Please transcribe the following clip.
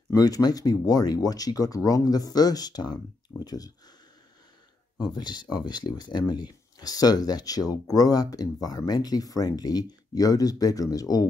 Which makes me worry what she got wrong the first time, which was obviously with Emily. So that she'll grow up environmentally friendly, Yoda's bedroom is all